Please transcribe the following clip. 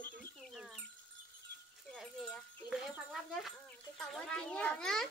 À. Chị lại về à? Tí nữa em khắc lắp nhé. Thế cảm ơn chị nhiều nhá.